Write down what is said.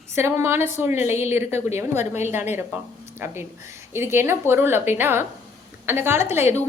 சிரமமான சூழ்நிலையில் இருக்கக்கூடியவன் வறுமையில் தானே இருப்பான் அப்படின்னு. இதுக்கு என்ன பொருள் அப்படின்னா, அந்த காலத்தில் எதுவுமே.